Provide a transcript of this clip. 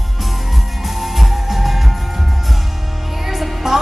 Here's a